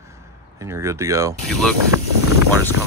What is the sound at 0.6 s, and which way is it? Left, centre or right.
Speech, centre.